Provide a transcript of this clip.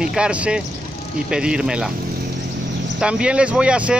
Comunicarse y pedírmela. También les voy a hacer